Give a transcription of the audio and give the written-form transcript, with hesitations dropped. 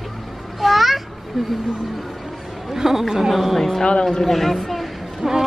What? Oh, that was nice. Oh, that was really nice.